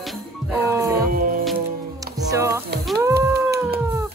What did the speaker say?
О, все.